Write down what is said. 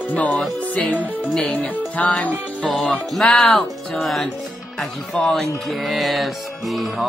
More singing time for Mountain as you fall and gifts.